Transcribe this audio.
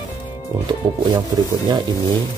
Untuk pupuk yang berikutnya ini.